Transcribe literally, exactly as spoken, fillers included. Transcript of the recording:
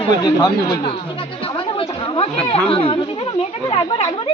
বলছে, ঠাম্মি বলছে। আমাকে বলছে, আমাকে আমি যেন মেয়েটাকে একবার একবারই।